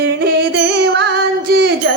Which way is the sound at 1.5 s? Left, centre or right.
Right.